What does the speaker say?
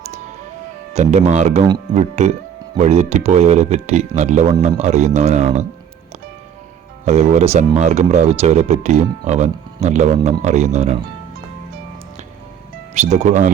തന്റെ മാർഗം വിട്ട് വഴിതെറ്റിപ്പോയവരെ പറ്റി നല്ലവണ്ണം അറിയുന്നവനാണ്. അതേപോലെ സന്മാർഗം പ്രാപിച്ചവരെ പറ്റിയും അവൻ നല്ലവണ്ണം അറിയുന്നവനാണ്. വിശുദ്ധ ഖുർആനിൽ.